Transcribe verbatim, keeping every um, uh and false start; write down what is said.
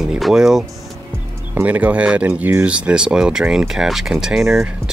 The oil. I'm gonna go ahead and use this oil drain catch container.